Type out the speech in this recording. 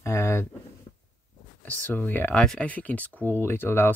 So yeah, I think it's cool. It allows